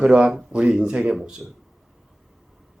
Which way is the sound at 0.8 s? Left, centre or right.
Centre.